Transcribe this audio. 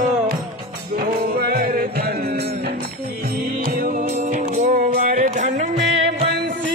गोवर्धन की। गोवर्धन में बंसी।